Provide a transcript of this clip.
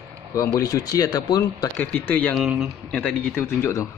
Korang boleh cuci ataupun pakai filter yang tadi kita tunjuk tu.